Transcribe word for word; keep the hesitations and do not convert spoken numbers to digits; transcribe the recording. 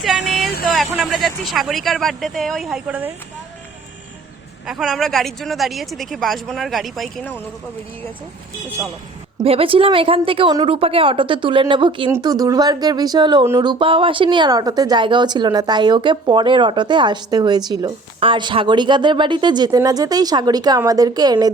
Channel. তো এখন আমরা যাচ্ছি সাগরিকার বার্থডেতে। ওই হাই করে দে। এখন আমরা গাড়ির জন্য দাঁড়িয়েছি, দেখি বাসবোনার গাড়ি পাই কিনা। অনুরূপা বেরিয়ে গেছে, তো চলো। ভেবেছিলাম এখান থেকে অনুরূপাকে অটোতে তুলে নেব, কিন্তু দুর্ভাগ্যের বিষয় হলো অনুরূপাও আসেনি আর অটোতে জায়গাও ছিল না, তাই ওকে পরের অটোতে আসতে হয়েছিল। আর সাগরিকাদের বাড়িতে যেতে না যেতেই সাগরিকা আমাদেরকে এনে।